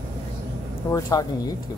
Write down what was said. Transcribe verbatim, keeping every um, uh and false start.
We're talking YouTube.